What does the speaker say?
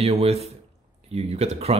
With. You've got the crumb.